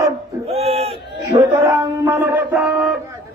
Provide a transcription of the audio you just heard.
সুতরাং মানবতা।